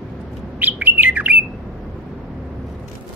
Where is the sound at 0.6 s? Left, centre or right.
Right.